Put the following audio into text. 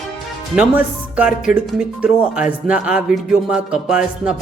નમસ્કાર ખેડૂત મિત્રો, આજના આ વિડીયોમાં કપાસના